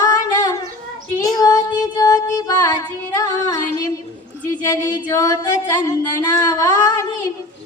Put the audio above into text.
ती होती ज्योतिबाची राणी, जिजली ज्योत चंदनावाणी.